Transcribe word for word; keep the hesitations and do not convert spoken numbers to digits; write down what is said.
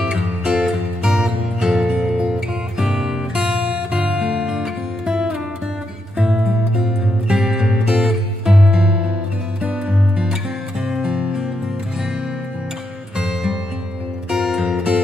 (no speech)